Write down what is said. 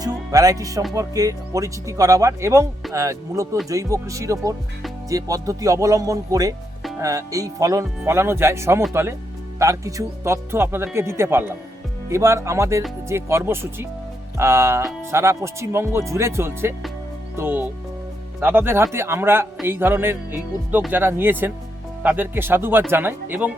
Varieties সম্পর্কে পরিচিতি করাবার এবং মূলত জৈব কৃষির ওপর যে পদ্ধতি অবলম্বন করে এই ফলন ফলানো যায় সমতলে, তার কিছু তথ্য আপনাদেরকে দিতে পারলাম। এবার আমাদের যে কর্মসূচি সারা পশ্চিমবঙ্গ জুড়ে চলছে, তো দাদাদের হাতে আমরা এই ধরনের এই উদ্যোগ যারা নিয়েছেন তাদেরকে সাধুবাদ জানাই এবং।